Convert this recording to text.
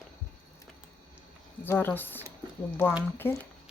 Зараз у банки.